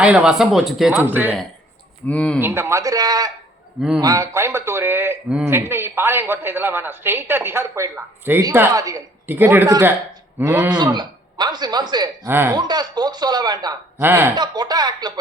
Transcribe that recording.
வாயில வசம்பு வச்சு தேய்ச்சி விட்டுருவேன். இந்த மதுரை, கோயம்புத்தூர், சென்னை, பாளையங்கோட்டை இதெல்லாம் வேணாம். ஸ்ட்ரெயிட்டா திகார் போயிடலாம். ஸ்ட்ரெயிட்டா டிக்கெட் எடுத்துட்டேன். மாம்சு மாம்சு, கூண்டாஸ் போக்சோல வேண்டாம். ஸ்ட்ரெயிட்டா பொட்டா ஆக்ட்ல.